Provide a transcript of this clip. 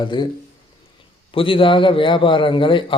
புதிதாக வியாபாரங்களை.